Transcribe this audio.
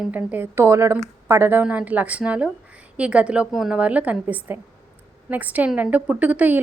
ఏంటంటే తోలడం, పడడం లాంటి లక్షణాలు ఈ గతిలోపం ఉన్నవారిలో కనిపిస్తాయి. నెక్స్ట్ ఏంటంటే పుట్టుకతో ఈ